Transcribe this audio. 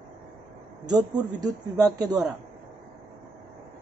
जोधपुर विद्युत विभाग के द्वारा।